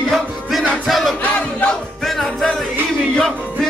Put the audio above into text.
Up, then I tell her, then I tell her, eat me up. Then